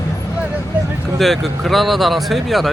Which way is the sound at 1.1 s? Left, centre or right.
Centre.